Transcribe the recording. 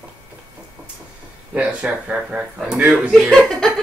Yeah, Chef Crack Crack. I knew it was you.